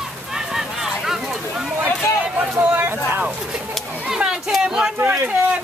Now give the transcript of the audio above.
One more, Tim, one more. That's out. Come on, Tim, one more, Tim.